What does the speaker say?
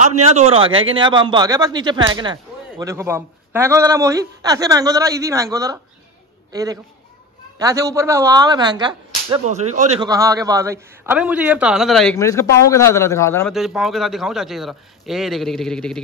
अब नया दौर आ गया कि नया बम आ गया, बस नीचे फेंकना है। वो देखो बम फेंको जरा मोही, ऐसे फेंको जरा, इजी फेंको जरा। ये देखो ऐसे ऊपर में हवा में फेंका है। और देखो कहाँ आके बात आई। अबे मुझे ये बताना जरा एक मिनट, इसके पाँव के साथ जरा दिखा देना, मैं तुझे पाँव के साथ दिखाऊं चाचा जरा। ए देख देख देख देख देख।